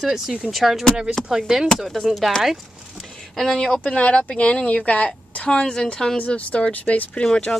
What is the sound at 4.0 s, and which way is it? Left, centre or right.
A woman's voice, left.